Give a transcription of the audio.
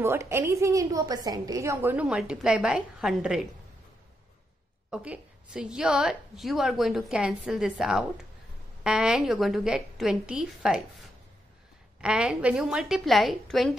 Convert anything into a percentage, you are going to multiply by 100. Okay, so here you are going to cancel this out and you're going to get 25. And when you multiply 20